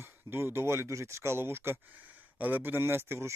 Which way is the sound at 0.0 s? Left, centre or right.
Right.